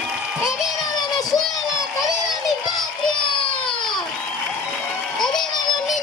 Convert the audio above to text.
¡Que viva Venezuela! ¡Que viva mi patria! ¡Que viva los niños!